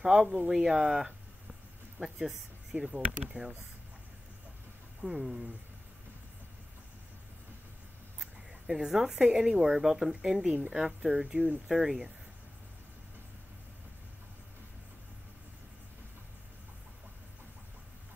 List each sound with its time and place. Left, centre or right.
0.0 s speech: centre
5.0 s speech: centre
8.2 s speech: centre